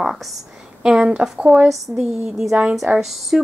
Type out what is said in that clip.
Box. And of course the designs are super